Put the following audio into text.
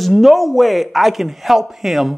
no way I can help him.